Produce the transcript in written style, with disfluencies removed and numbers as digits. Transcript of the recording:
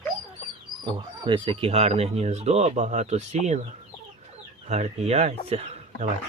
О, ось яке гарне гніздо, багато сіна, гарні яйця. Давай.